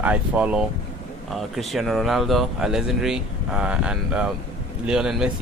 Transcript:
I follow Cristiano Ronaldo, a legendary, and Lionel Messi.